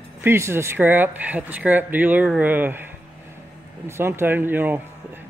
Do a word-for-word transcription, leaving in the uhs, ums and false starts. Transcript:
Pieces of scrap at the scrap dealer, uh, and sometimes, you know,